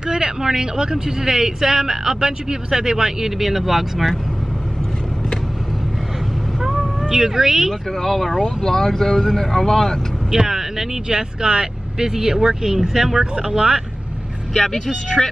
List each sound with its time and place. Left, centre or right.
0.4 s speech: centre
7.1 s speech: centre
8.0 s speech: centre
10.4 s vehicle: centre
11.1 s speech: right
13.2 s speech: right
14.5 s speech: centre